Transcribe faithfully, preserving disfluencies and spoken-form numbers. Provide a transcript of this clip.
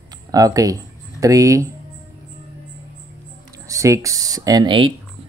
Okay, three, six, and eight.